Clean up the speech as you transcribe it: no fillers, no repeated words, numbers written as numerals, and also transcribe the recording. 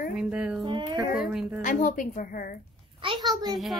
Rainbow, purple rainbow. I'm hoping for her. I'm hoping for.